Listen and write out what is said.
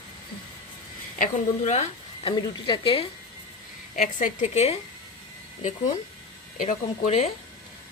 এখন বন্ধুরা, আমি রুটিটাকে এক সাইড থেকে দেখুন এরকম করে।